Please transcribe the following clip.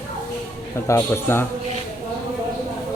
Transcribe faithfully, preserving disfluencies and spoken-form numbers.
Natapos na.